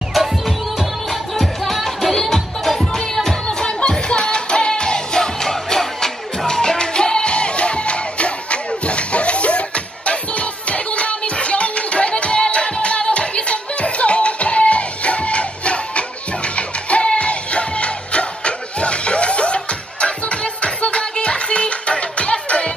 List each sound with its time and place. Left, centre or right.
1.3 s music: centre
3.4 s music: left